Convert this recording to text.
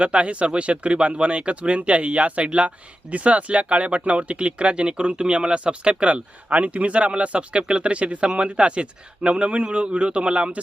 आहे. सर्व शेतकरी बांधवांना एकच विनंती आहे, या साईडला दिसत असल्या काळ्या बटनावरती क्लिक करा, जेणेकरून तुम्ही आम्हाला सबस्क्राईब कराल आणि तुम्ही जर आम्हाला सबस्क्राईब केलं तर शेती संबंधित असेच नवनवीन व्हिडिओ तुम्हाला आमचे.